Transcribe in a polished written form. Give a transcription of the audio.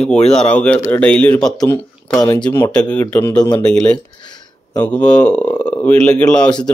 കോഴി താറാവൊക്കെ ഡെയിലി ഒരു 10ഉം 15ഉം മുട്ടയൊക്കെ കിട്ടുന്നുണ്ടെന്നുണ്ടെങ്കിൽ നമുക്കിപ്പോൾ വീട്ടിലേക്കുള്ള ആവശ്യത്തിന്.